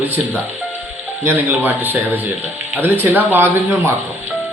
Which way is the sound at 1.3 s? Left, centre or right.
Right.